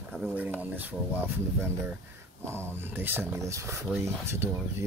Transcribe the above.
I've been waiting on this for a while from the vendor. They sent me this for free to do a review.